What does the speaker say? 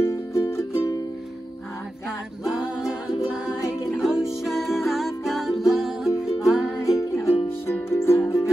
I've got love like an ocean. I've got love like an ocean. I've